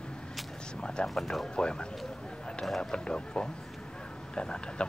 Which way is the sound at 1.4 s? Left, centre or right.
Left.